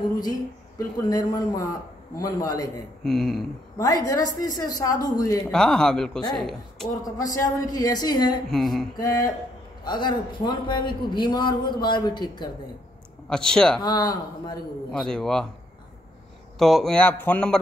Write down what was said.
गुरुजी बिल्कुल निर्मल मन वाले हैं। भाई गृहस्थी से साधु हुए हैं। हाँ हाँ, बिल्कुल सही है। और तपस्या उनकी ऐसी है कि अगर फोन पे भी कोई बीमार हुए तो वह भी ठीक कर दें। अच्छा। हाँ, हमारे गुरु। अरे वाह। तो यहाँ फोन नंबर।